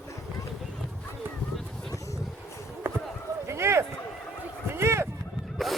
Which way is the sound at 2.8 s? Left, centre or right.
Right.